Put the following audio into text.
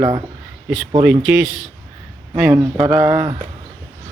Is 4 inches. Ngayon, para